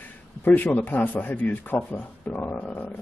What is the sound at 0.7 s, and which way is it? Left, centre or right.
Speech, left.